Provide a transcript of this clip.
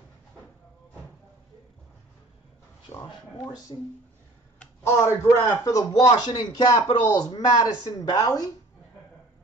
Josh Morrissey. Autograph for the Washington Capitals, Madison Bowey.